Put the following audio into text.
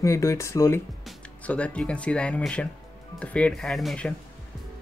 Let me do it slowly so that you can see the animation, the fade animation.